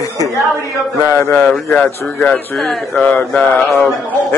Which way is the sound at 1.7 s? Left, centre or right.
Centre.